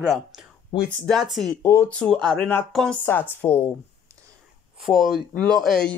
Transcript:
With that O2 Arena concert for.